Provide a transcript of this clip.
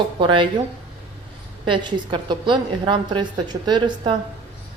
Порею, 5-6 картоплин і грам 300-400.